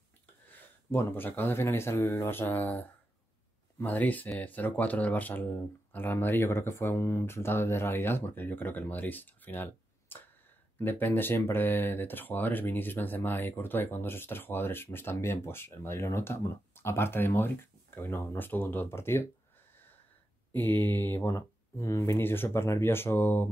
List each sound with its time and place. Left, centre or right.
0.5 s speech: left
20.5 s speech: left